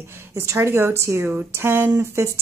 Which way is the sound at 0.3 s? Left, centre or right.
Right.